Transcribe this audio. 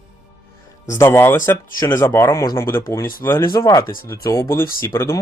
Здавалося б, що незабаром можна буде повністю легалізуватися, до цього були всі передумови.